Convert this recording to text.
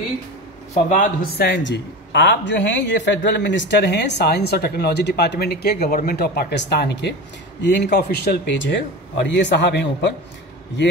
फवाद हुसैन जी, आप जो हैं ये फेडरल मिनिस्टर हैं साइंस और टेक्नोलॉजी डिपार्टमेंट के, गवर्नमेंट ऑफ पाकिस्तान के। ये इनका ऑफिशियल पेज है और ये साहब हैं ऊपर, ये।